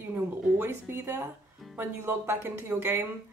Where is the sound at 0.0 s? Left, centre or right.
Right.